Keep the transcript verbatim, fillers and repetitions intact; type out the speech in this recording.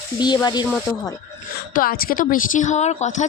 বিয়ে বাড়ির মতো হয়। তো আজকে তো বৃষ্টি হওয়ার কথা।